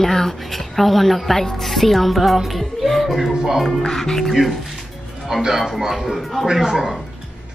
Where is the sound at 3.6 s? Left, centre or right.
Centre.